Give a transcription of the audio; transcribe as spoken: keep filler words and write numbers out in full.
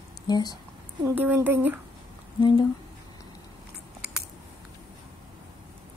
Yes. Hindi window niyo. Ano?